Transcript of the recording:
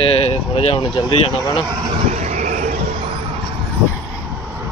थोह्ड़ा जेहा हून जल्दी जाना पैना।